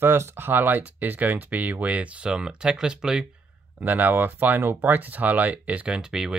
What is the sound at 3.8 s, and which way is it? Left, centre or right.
Speech, right.